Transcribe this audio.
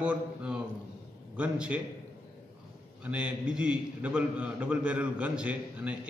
બોર gun છે અને બીજી double barrel gun છે અને.